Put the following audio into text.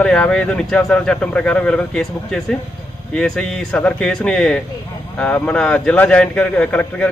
55 నిత్యావసరాల చట్టం ప్రకారం వీళ్ళ మీద కేసు బుక్ చేసి ఈ సదర్ కేసుని మన జిల్లా జాయింట్ కలెక్టర్ గారు.